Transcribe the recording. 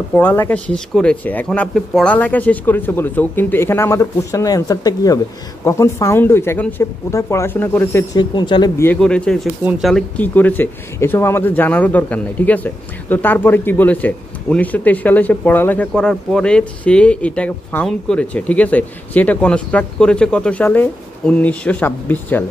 পড়ালেখা শেষ করেছে। এখন আপনি পড়ালেখা শেষ করেছে বলেছে, ও কিন্তু এখানে আমাদের কোশ্চেনের অ্যান্সারটা কী হবে? কখন ফাউন্ড হয়েছে, এখন সে কোথায় পড়াশোনা করেছে, সে কোন সালে বিয়ে করেছে, সে কোন সালে কী করেছে, এসব আমাদের জানারও দরকার নেই, ঠিক আছে? তো তারপরে কি বলেছে, 1923 সালে সে পড়ালেখা করার পরে সে এটাকে ফাউন্ড করেছে, ঠিক আছে? সে এটা কনস্ট্রাক্ট করেছে কত সালে? 1926 সালে।